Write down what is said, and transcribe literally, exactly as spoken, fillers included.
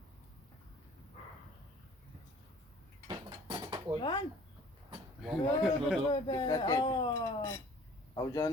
Oy. Lan. Vallahi Tövbe düşüyordu. tövbe. Dikkat et. Aa. Avcağını.